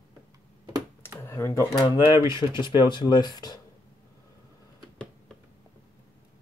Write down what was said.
Having got round there, we should just be able to lift.